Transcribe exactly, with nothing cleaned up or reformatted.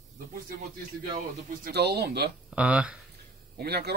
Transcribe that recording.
Допустим, вот если я, допустим, металлолом, да? Ага. У меня, короче,